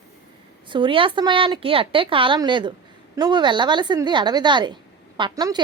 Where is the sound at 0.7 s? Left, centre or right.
Right.